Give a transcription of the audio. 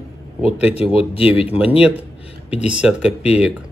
Вот эти вот 9 монет, 50 копеек.